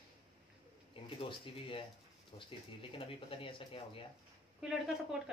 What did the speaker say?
इनकी दोस्ती भी है, दोस्ती थी, लेकिन अभी पता नहीं ऐसा क्या हो गया। कोई लड़का सपोर्ट।